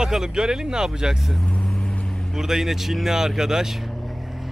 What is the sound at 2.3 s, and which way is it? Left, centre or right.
Speech, centre.